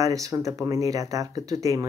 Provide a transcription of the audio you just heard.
Are sfântă pomenirea ta, că Tu te-ai